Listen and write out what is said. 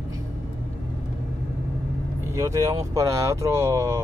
Y ahorita vamos para otro.